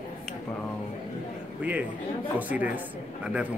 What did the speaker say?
But yeah, go see this. I definitely.